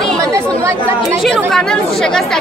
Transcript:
Imagina o Canelo, se chegasse.